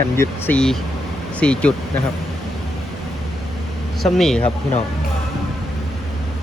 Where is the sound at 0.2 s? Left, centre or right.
Centre.